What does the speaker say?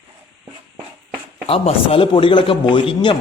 ആ മസാല പൊടികളൊക്കെ മൊരിഞ്ഞ.